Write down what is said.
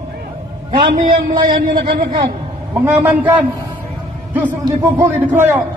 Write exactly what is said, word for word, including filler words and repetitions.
Kami yang melayani rekan-rekan, mengamankan, justru dipukuli, dikeroyok.